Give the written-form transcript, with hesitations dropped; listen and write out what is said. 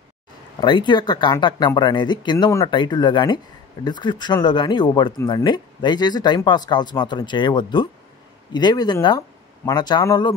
రైతు యొక్క contact number అనేది కింద ఉన్న టైటిల్లో కానీ డిస్క్రిప్షన్లో కానీ ఇవ్వబడుతుందండి. దయచేసి టైంపాస్ కాల్స్ మాత్రం చేయవద్దు. ఇదే విధంగా మన ఛానల్లో.